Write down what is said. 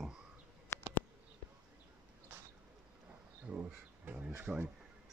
Już za mieszkanie.